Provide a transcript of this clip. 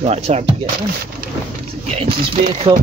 Right, time to get in. To get into this vehicle.